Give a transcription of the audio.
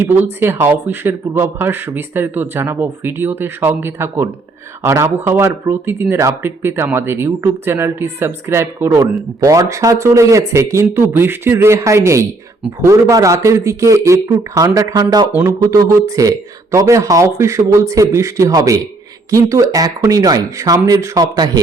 বলছে হাওয়া অফিসের পূর্বাভাস বিস্তারিত জানাবো ভিডিওতে, সঙ্গে থাকুন। আর আবহাওয়ার প্রতিদিনের আপডেট পেতে আমাদের ইউটিউব চ্যানেলটি সাবস্ক্রাইব করুন। বর্ষা চলে গেছে, কিন্তু বৃষ্টির রেহাই নেই। ভোর বা রাতের দিকে একটু ঠান্ডা ঠান্ডা অনুভূত হচ্ছে, তবে হাওয়া অফিস বলছে বৃষ্টি হবে, কিন্তু এখনই নয়, সামনের সপ্তাহে।